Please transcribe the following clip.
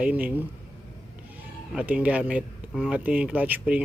Lining ating gamit. Ang ating clutch spring.